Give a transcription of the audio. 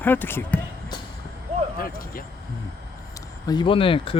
페널티킥. 페널티킥이야? 이번에 그.